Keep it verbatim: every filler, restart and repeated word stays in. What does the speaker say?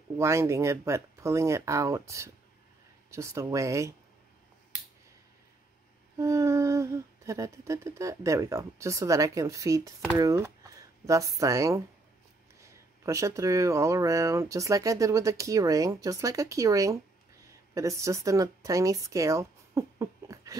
Winding it, but pulling it out just away. Uh, da, da, da, da, da, da. There we go. Just so that I can feed through this thing. Push it through all around, just like I did with the key ring, just like a key ring, but it's just in a tiny scale.